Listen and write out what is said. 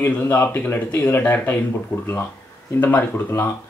டிவியிலிருந்து optical எடுத்து இதில் டைரெக்டாக இன்புட் கொடுக்கலாம், இந்த மாதிரி கொடுக்கலாம்.